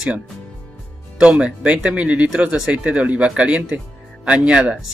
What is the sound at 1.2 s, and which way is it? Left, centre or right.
Speech, centre.